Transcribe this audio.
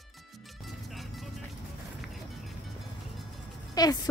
Eso.